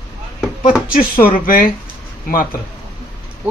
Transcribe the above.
2500 रुपये मात्र।